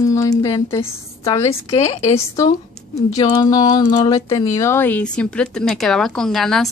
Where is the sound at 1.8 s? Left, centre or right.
Left.